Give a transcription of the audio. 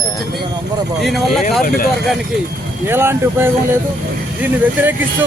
దీనివల్ల కార్మిక వర్గానికి ఎలాంటి ఉపయోగం లేదు. దీన్ని వ్యతిరేకిస్తూ.